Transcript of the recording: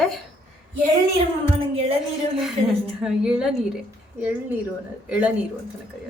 ಎಳ್ನೀರು ಮಮ್ಮ, ನಂಗೆ ಎಳನೀರು. ಎಳನೀರೇ, ಎಳ್ನೀರು ಅನ್ನೋದು, ಎಳನೀರು ಅಂತಲೇ ಕರೆಯೋದು.